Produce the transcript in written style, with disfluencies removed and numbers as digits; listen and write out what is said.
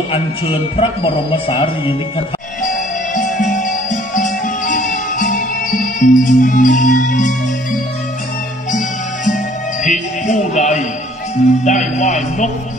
อัญเชิญพระบรมสารีริกธาตุ ภิกผู้ใด ได้ไหว้นก